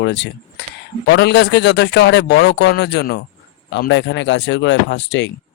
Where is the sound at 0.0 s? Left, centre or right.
Left.